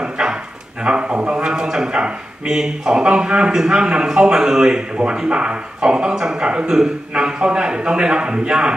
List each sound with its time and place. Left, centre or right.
0.0 s dog: centre
0.8 s a man's voice: right